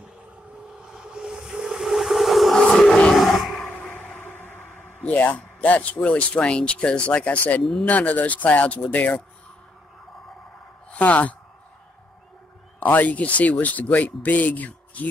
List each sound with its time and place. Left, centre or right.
0.8 s vehicle: centre
3.2 s roar: centre
3.6 s a sound: left
4.2 s a sound: left
5.1 s speech: left
10.9 s speech: left
12.8 s speech: left